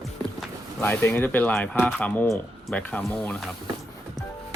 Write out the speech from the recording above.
ลายเต็นท์ก็จะเป็นลายผ้า camo black camo นะครับ